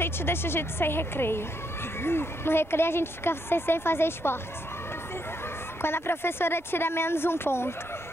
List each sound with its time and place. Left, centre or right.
0.0 s a woman's voice: left
5.8 s a woman's voice: left